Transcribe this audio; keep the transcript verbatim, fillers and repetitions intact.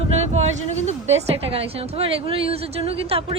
প্রোগ্রামে পরার জন্য কিন্তু বেস্ট একটা কালেকশন, অথবা রেগুলার ইউজের জন্য কিন্তু আপুরা।